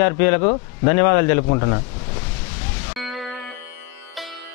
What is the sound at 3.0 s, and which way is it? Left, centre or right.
Music, centre.